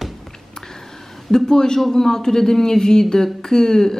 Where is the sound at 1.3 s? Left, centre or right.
Centre.